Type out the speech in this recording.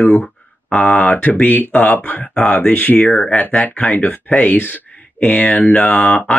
To be up this year at that kind of pace. And I